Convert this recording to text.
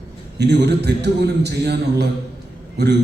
ഇനി ഒരു തെറ്റുപോലും ചെയ്യാനുള്ള ഒരു